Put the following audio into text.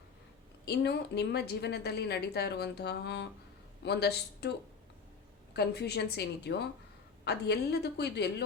ಇನ್ನು ನಿಮ್ಮ ಜೀವನದಲ್ಲಿ ನಡೀತಾ ಇರುವಂತಹ ಒಂದಷ್ಟು ಕನ್ಫ್ಯೂಷನ್ಸ್ ಏನಿದೆಯೋ ಅದು ಎಲ್ಲದಕ್ಕೂ ಇದು ಎಲ್ಲೋ.